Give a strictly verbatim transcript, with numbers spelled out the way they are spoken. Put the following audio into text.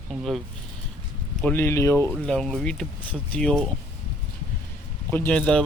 உங்கள் கொல்லையிலையோ இல்லை உங்கள் வீட்டு சுற்றியோ கொஞ்சம் இதை.